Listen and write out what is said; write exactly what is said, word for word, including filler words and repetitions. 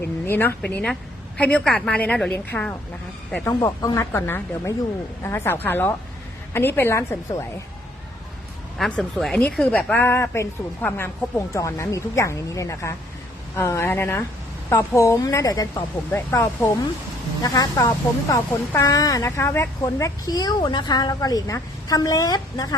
เป็นนี่เนาะเป็นนี้นะใครมีโอกาสมาเลยนะเดี๋ยวเลี้ยงข้าวนะคะ แต่ต้องบอกต้องนัดก่อนนะ เดี๋ยวไม่อยู่นะคะ สาวขาเลาะ อันนี้เป็นร้านเสริมสวย ร้านเสริมสวย อันนี้คือแบบว่าเป็นศูนย์ความงามครบวงจรนะ มีทุกอย่างในนี้เลยนะคะ เอ่ออะไรนะ ต่อผมนะ เดี๋ยวจะต่อผมด้วย ต่อผมนะคะ ต่อผมต่อขนตานะคะ แว็กขนแว็กคิ้วนะคะ แล้วก็อีกนะทำเล็บนะคะ